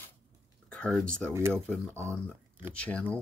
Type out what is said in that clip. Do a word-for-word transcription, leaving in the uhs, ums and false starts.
cards that we open on the channel.